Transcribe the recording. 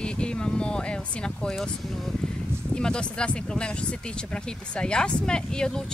Imamo, evo, sina koji osobno ima dosta zdravstvenih problema što se tiče bronhitisa i astme i odlučili